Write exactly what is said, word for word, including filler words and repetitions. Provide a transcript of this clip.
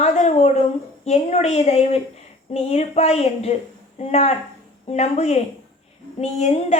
ஆதரவோடும் என்னுடைய தயவில் நீ இருப்பாய் என்று நான் நம்புகிறேன். நீ எந்த